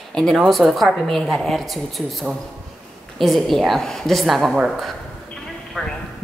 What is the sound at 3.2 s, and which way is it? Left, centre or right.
Speech, centre.